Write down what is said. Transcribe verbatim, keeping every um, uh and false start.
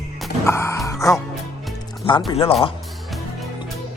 อ่าเอ้า ร้านปิดแล้วเหรอ?